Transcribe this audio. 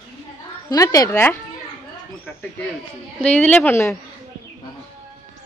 என்ன தேடுற? இந்த இதிலே பண்ணு.